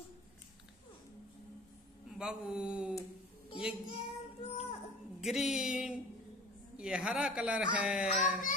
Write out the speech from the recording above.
बाबू ये ग्रीन, ये हरा कलर है।